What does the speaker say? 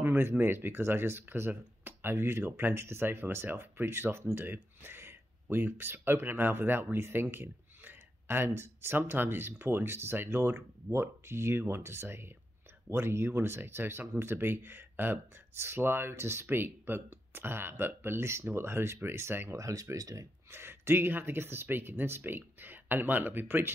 Problem with me is because I've usually got plenty to say for myself. Preachers often do. We open our mouth without really thinking. And sometimes it's important just to say, Lord, what do you want to say here? What do you want to say? So sometimes to be slow to speak, but listen to what the Holy Spirit is saying, what the Holy Spirit is doing. Do you have the gift of speaking? Then speak. And it might not be preaching.